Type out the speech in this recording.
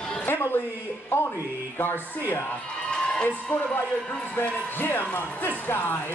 Emily Oni Garcia, escorted by your groomsman, Jim This Guy.